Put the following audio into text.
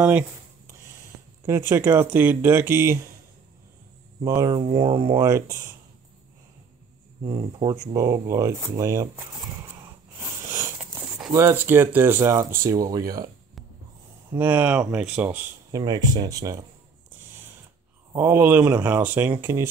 Gonna check out the Edecki Modern Warm White porch bulb light lamp. Let's get this out and see what we got. Now it makes sense. It makes sense now. All aluminum housing. Can you